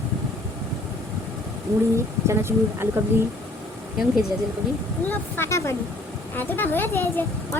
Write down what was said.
মুড়ি, চানাচুর, আলু কাবলি। কেমন খেয়েছিস আজকে আলু কাবলি? পুরো ফাটাফাটি, এতটা হয়েছে যে।